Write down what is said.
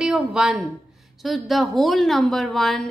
Of 1. So the whole number 1